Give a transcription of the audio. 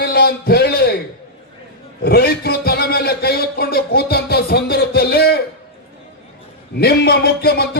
ಇಲ್ಲ ಅಂತ ಹೇಳಿ ರೈತರು ತಲೆ ಮೇಲೆ ಕೈ ಹೊತ್ಕೊಂಡು ಕೂತಂತ ಸಂದರ್ಭದಲ್ಲಿ ನಿಮ್ಮ ಮುಖ್ಯಮಂತ್ರಿ.